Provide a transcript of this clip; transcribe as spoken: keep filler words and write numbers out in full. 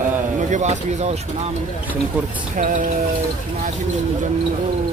ምግብ አስቤዛዎች ምናምን ሽንኩርት ከቲማቲም ጀምሮ።